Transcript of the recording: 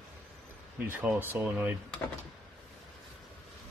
We just call it a solenoid.